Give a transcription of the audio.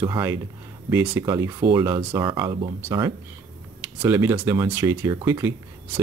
To hide basically folders or albums. All right, so let me just demonstrate here quickly so